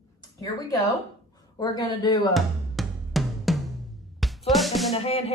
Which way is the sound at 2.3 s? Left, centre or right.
Centre.